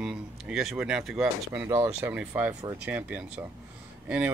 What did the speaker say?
I guess you wouldn't have to go out and spend $1.75 for a Champion. So anyway.